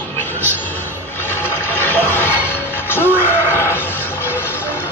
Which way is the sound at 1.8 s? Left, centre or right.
Left.